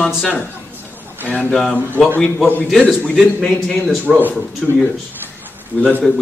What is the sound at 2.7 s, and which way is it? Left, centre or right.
Speech, centre.